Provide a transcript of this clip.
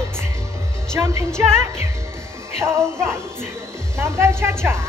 Jumping jack, curl right. Mambo cha-cha.